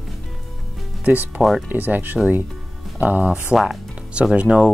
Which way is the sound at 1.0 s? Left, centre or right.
Right.